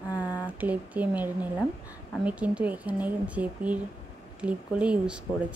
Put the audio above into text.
Clip দিয়ে মেরে নিলাম। আমি কিন্তু এখানে জেপির ক্লিপগুলো ইউজ করেছি।